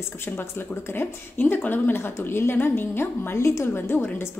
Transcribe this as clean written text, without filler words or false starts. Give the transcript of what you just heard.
Description பாக்ஸில் கொடுக்குறேன். இந்த குழம்பு மிளகாத்தூள் இல்லைன்னா நீங்கள் மல்லித்தூள் வந்து ஒரு 2 ஸ்பூன்.